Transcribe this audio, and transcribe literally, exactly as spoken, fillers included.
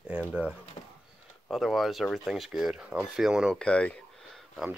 And uh, otherwise, everything's good. I'm feeling okay. I'm